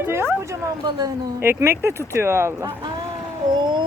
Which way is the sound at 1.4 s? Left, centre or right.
Right.